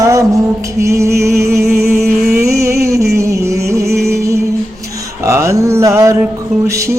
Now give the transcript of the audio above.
মুখী, আল্লাহর খুশি।